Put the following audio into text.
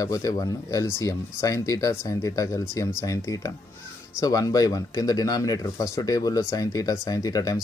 లేకపోతే 1. LCM sine theta sine theta LCM sine theta. So 1 by 1 కింద denominator first టేబుల్లో sine theta sine theta times.